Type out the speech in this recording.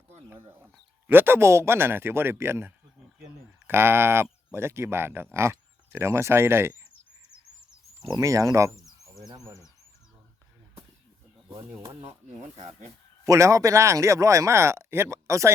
เหลือแต่โบกมันน่ะนะที่บ่ได้เปลี่ยนน่ะ ครับบ่จักกี่บาทดอกเอาแสดงมาใส่ได้ บ่มีหยังดอก เอาไปน้ำบ่นี่ บ่นิ้วมันเนาะนิ้วมันขาดไหม พูดแล้วเฮาไปล้างเรียบร้อยมาเฮ็ดเอาใส่